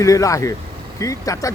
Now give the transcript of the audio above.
दिलेला आहे की त्याचा.